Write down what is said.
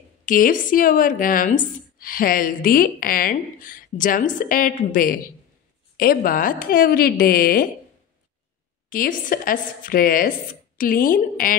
Keeps your gums healthy and germs at bay. A bath every day keeps us fresh, clean and